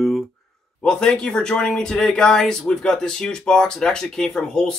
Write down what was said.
Well, thank you for joining me today, guys. We've got this huge box. It actually came from Wholesale.